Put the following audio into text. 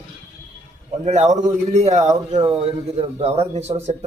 ಒಂದು ವೇಳೆ ಅವ್ರದ್ದು ಇಲ್ಲಿ ಅವ್ರದ್ದು ಏನಿದೆ, ಔರಾದ್ ಮೀಸಲು ಸೆಕ್ಟರ್.